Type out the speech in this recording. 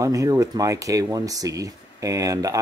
I'm here with my K1C, and